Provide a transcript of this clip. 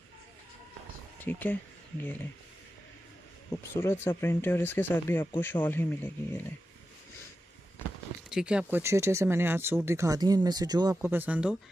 ठीक है, ये लें, खूबसूरत सा प्रिंट है और इसके साथ भी आपको शॉल ही मिलेगी। ये लें, ठीक है, आपको अच्छे अच्छे से मैंने आज सूट दिखा दिए, इनमें से जो आपको पसंद हो।